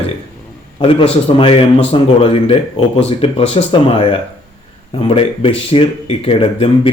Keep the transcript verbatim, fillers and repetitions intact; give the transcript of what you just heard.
അതിപ്രശസ്തമായ M S M കോളേജിന്റെ opposite പ്രശസ്തമായ നമ്മുടെ ബഷീർ ഇക്കയുടെ ദം.